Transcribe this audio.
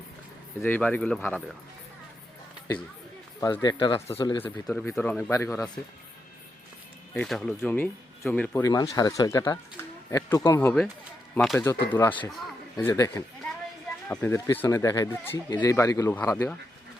এই যে এই বাড়িগুলো ভাড়া দেওয়া। এই যে পাশ দিয়ে একটা রাস্তা চলে গেছে, ভিতরে ভিতরে অনেক বাড়িঘর আছে। এইটা হলো জমি, জমির পরিমাণ 6.5 কাঠা, একটু কম হবে মাপে যত দূর আসে। এই যে দেখেন, আপনাদের পিছনে দেখাই দিচ্ছি, এই যে এই বাড়িগুলো ভাড়া দেওয়া।